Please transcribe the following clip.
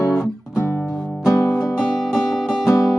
(no speech)